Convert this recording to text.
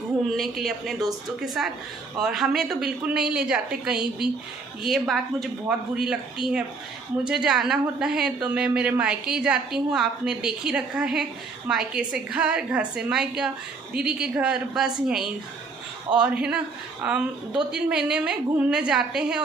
घूमने के लिए अपने दोस्तों के साथ, और हमें तो बिल्कुल नहीं ले जाते कहीं भी। ये बात मुझे बहुत बुरी लगती है। मुझे जाना होता है तो मैं मेरे मायके ही जाती हूँ, आपने देख ही रखा है, मायके से घर, घर से मायका, दीदी के घर, बस यहीं। और है ना, 2-3 महीने में घूमने जाते हैं।